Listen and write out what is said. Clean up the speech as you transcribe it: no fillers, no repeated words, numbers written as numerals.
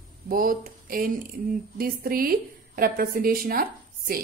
Both in these three representation are same.